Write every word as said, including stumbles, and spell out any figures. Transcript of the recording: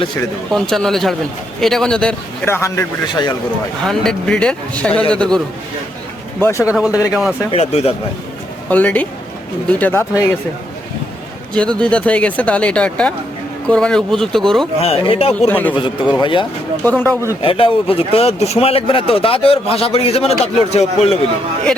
ছেড়ে দেবো। পঞ্চান্ন হলে ছাড়বেন। এটা কোন জাতের? এটা হান্ড্রেড ব্রিডের সাইয়াল গরু ভাই। হান্ড্রেড ব্রিডের সাইকেল জাতের গরু। বয়সের কথা বলতে গেলে কেমন আছে? এটা দুই দাঁত ভাই। অলরেডি দুইটা দাঁত হয়ে গেছে। যেহেতু দুই দাঁত হয়ে গেছে, তাহলে এটা একটা কোরবানির উপযুক্ত গরু। হ্যাঁ, এটাও কুরবানির উপযুক্ত গরু ভাইয়া। প্রথমটা উপযুক্ত। এটা উপযুক্ত, দু- সময় লাগবে না তো, দাঁত ওর ভাষা পড়ে গেছে, মানে দাঁত লড়ছে পড়লো বলি। এটা।